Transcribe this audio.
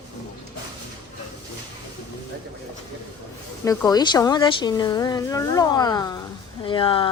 Nws 11 xyoos tab sis nws loj loj lawm.